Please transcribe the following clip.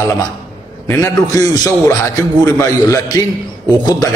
Dagaalama. Nina dhulkii isagu lahaa ka guuri maayo, laakiin wuu ku.